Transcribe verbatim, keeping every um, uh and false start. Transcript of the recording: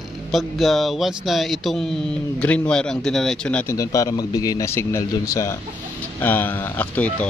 Pag uh, once na itong green wire ang diniretso natin doon para magbigay ng signal doon sa uh, actuator.